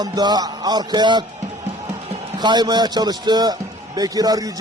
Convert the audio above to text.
Anda arkaya kaymaya çalıştı. Bekir Aryüce.